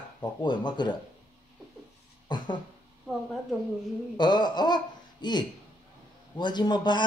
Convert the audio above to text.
Paku ya makera. Ih, waji mabahagi.